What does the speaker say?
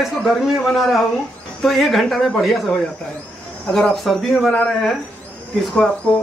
इसको गर्मी में बना रहा हूँ तो 1 घंटा में बढ़िया से हो जाता है। अगर आप सर्दी में बना रहे हैं तो इसको आपको।